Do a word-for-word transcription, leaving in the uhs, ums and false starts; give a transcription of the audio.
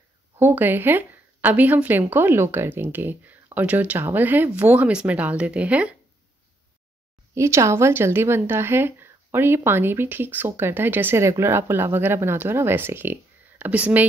हो गए हैं। अभी हम फ्लेम को लो कर देंगे और जो चावल है वो हम इसमें डाल देते हैं। ये चावल जल्दी बनता है और ये पानी भी ठीक सोक करता है, जैसे रेगुलर आप पुलाव वगैरह बनाते हो ना वैसे ही। अब इसमें।